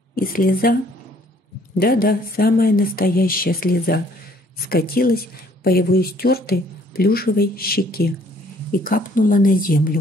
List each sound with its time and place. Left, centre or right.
0.1 s speech: left
1.8 s speech: left